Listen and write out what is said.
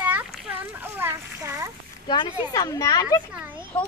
Back from Alaska. Do you want to see some magic? Night.